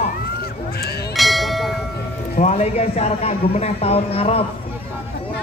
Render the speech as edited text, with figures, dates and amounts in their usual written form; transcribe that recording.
Soale iki isih arep kanggo meneh taun ngarep.